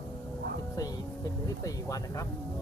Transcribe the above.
14 10ถึง14 วันนะครับ